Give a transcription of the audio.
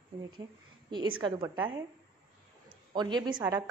देखें, ये इसका दुपट्टा है और ये भी सारा।